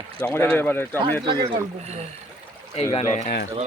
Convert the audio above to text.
আমাকে দে এবার একটু, আমি একটু ইয়ে করি। এই গানে, হ্যাঁ। এবার।